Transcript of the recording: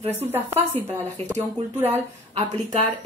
Resulta fácil para la gestión cultural aplicar